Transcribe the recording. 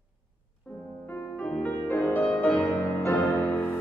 (no speech)